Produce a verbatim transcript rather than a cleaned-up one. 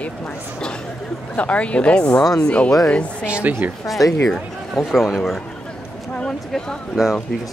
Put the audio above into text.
My spot. The R U S Well, don't run away. Stay here. Stay here. Don't go anywhere. Well, I wanted to go talk to No, you can.